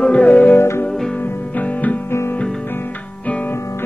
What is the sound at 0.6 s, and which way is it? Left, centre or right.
Music, left.